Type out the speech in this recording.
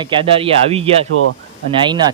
કેદારિયા આવી ગયા છો અને અહીંના.